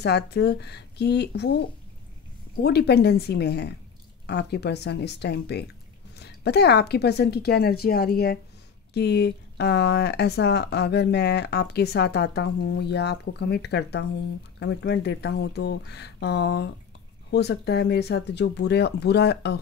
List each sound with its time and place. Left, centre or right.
0.0 s speech: left
2.6 s speech: left